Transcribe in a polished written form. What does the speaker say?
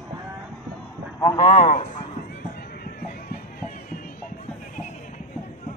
Monggo.